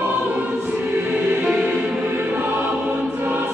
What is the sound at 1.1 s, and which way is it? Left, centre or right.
Choir, right.